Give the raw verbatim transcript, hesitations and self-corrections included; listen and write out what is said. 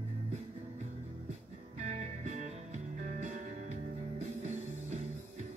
(no speech)